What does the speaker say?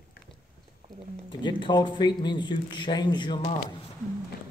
To get cold feet means you change your mind.